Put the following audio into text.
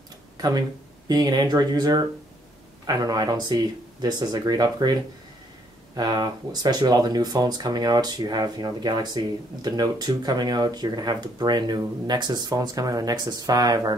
Being an Android user, I don't know, I don't see this as a great upgrade, especially with all the new phones coming out. You have, you know, the Galaxy, the Note 2 coming out. You're going to have the brand new Nexus phones coming out, the Nexus 5 or